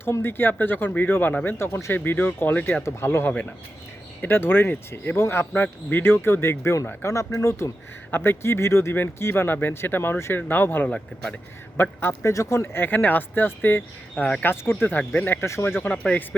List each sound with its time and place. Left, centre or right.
0.0 s speech: left
1.5 s speech: left
2.8 s speech: left
8.1 s speech: left
10.8 s speech: centre
11.8 s speech: left
12.3 s speech: left